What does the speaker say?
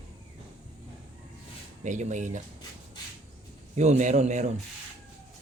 Medyo mahina. Yun, meron, meron.